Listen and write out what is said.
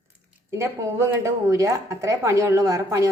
ഇതിന്റെ പൂവ് ഇങ്ങോട്ട് ഊരുക, അത്രേ പണിയുള്ളൂ, വേറെ പണി.